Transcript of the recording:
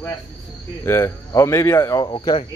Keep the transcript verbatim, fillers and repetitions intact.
Yeah. Oh, maybe I, oh, okay.